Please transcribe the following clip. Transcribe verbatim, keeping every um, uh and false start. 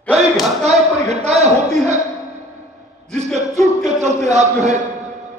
कई घटनाएं परिघटनाएं होती हैं जिसके चूक के चलते आज जो है।